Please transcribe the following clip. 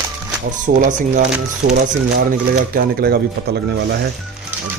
और 16 सिंगार में 16 सिंगार निकलेगा, क्या निकलेगा अभी पता लगने वाला है। और